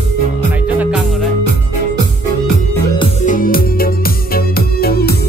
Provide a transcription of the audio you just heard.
Đánh rất là căng rồi đấy.